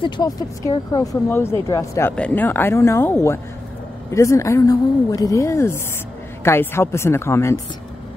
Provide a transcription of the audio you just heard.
The 12-foot scarecrow from Lowe's they dressed up, but no, I don't know. It doesn't, I don't know what it is. Guys, help us in the comments.